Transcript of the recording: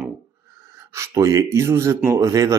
Što je izuzetno redak.